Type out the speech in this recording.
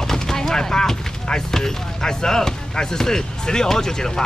来8，来10，来12，来14，16，好就一200。